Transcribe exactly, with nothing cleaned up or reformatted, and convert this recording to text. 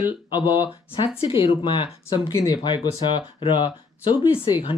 अब साँच्चीकै रूपमा चम्किने भएको छ र चौबिसै घन्टा।